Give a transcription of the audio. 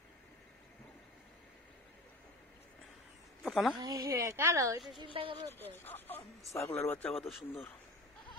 কথা না? কারো এটা চিন্তা করবো তো। ছাগলের বাচ্চা কত সুন্দর।